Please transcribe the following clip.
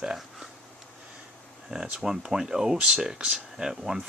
That. That's 1.06 at 1.